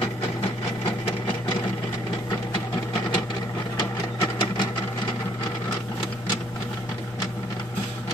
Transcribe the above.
(no speech)